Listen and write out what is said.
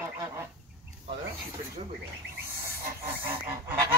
Oh, they're actually pretty good with it.